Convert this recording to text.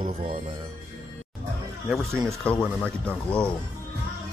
Boulevard, man. Never seen this colorway in the Nike Dunk Low.